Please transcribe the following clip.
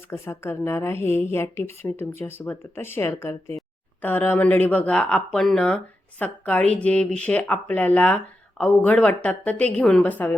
कसा करणार आहे, ह्या टिप्स मी तुमच्यासोबत आता शेअर करते. तर मंडळी बघा, आपण ना सकाळी जे विषय आपल्याला अवघड वाटतात ना ते घेऊन बसावे.